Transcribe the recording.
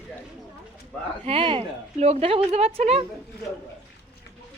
হ্যাঁ, লোক দেখে বুঝতে পারছো না?